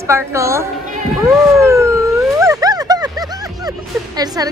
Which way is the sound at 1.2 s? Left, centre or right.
Centre.